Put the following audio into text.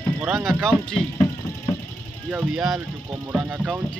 Murang'a County. Here we are, tuko Murang'a County.